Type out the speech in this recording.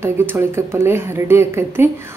ಆಗಿ ಚೌಳಿಕಾಯಿ ಪಲ್ಯ ರೆಡಿ ಆಕೈತಿ.